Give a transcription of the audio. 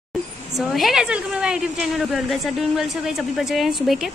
So hey guys, welcome to my YouTube channel. Hope you all guys are doing well. So guys, अभी बज रहे हैं सुबह के।